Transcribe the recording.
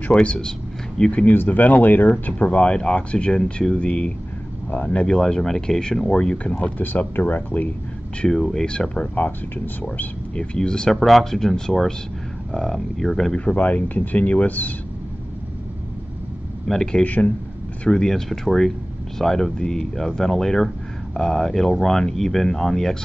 Choices. You can use the ventilator to provide oxygen to the nebulizer medication, or you can hook this up directly to a separate oxygen source. If you use a separate oxygen source, you're going to be providing continuous medication through the inspiratory side of the ventilator. It'll run even on the